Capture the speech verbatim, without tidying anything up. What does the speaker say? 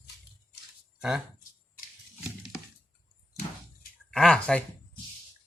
ฮะ อ่าใส่